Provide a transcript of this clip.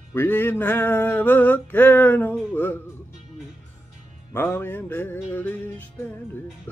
We didn't have a care in the world, Mommy and Daddy standing by.